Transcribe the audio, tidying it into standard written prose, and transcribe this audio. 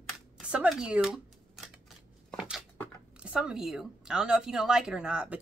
Some of you, I don't know if you're going to like it or not, but